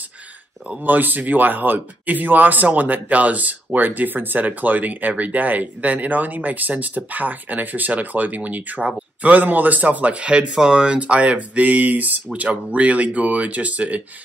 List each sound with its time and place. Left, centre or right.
0.7 s speech: right